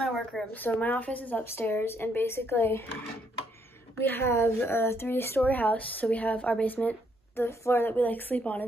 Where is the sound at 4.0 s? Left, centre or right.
Left.